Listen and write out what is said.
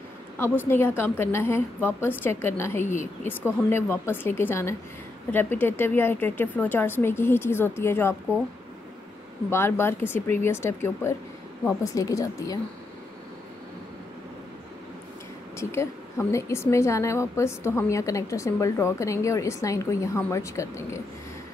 अब उसने क्या काम करना है, वापस चेक करना है, ये इसको हमने वापस लेके जाना है। रेपिटेटिव या iterative flow charts में यही चीज़ होती है जो आपको बार बार किसी प्रीवियस स्टेप के ऊपर वापस लेके जाती है। ठीक है, हमने इसमें जाना है वापस, तो हम यहाँ connector symbol draw करेंगे और इस लाइन को यहाँ मर्ज कर देंगे।